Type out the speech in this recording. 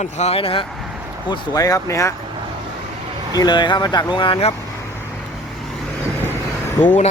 านท้ายนะฮะ โคตรสวยครับนี่ฮะ นี่เลยครับมาจากโรงงานครับ ดูนะ